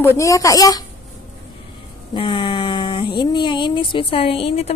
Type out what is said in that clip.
Rambutnya ya kak ya. Nah, ini yang ini Sweet yang ini.